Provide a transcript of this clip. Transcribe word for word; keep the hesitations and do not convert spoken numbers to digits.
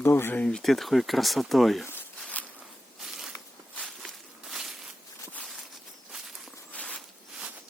Продовжуємо йти такою красотою.